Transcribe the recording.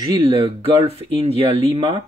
Gilles Golf India Lima.